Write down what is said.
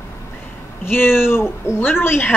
You literally